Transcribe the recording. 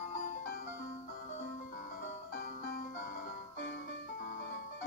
(no speech)